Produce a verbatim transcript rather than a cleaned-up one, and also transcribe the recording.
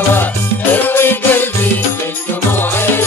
اروي قلبي من دموع.